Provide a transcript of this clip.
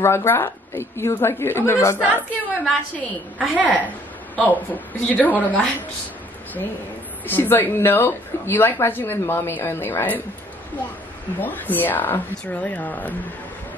Rugrat? You look like you're in the Rugrat. Saskia, we're matching. Our hair. Oh, you don't want to match. Jeez. She's like, nope. You like matching with mommy only, right? Yeah. What? Yeah. It's really hard.